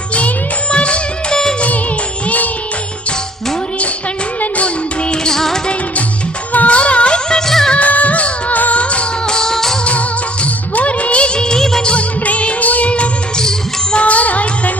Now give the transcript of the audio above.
என் மன்னனே, ஒரே கண்ணன் ஒன்றே ராதை வாராய் கண்ணா, ஒரே ஜீவன் ஒன்றே உள்ளம் வாராய்.